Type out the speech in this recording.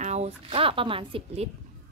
เอาก็ประมาณ 10 ลิตร